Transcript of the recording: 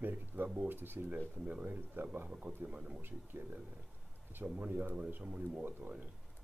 Merkittävä boosti sille, että meillä on erittäin vahva kotimainen musiikki edelleen. Ja se on moniarvoinen, se on monimuotoinen.